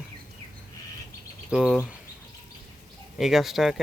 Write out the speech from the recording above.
তো এই গাছটাকে।